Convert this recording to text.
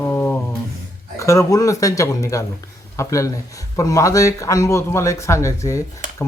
खरं बोलूनच त्यांच्याकडून निघालो, आपल्याला नाही. पण माझा एक अनुभव तुम्हाला एक सांगायचं आहे. का.